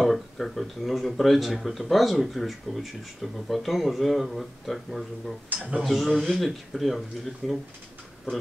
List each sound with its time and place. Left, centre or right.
0.0 s speech: centre
5.5 s speech: right
5.8 s speech: centre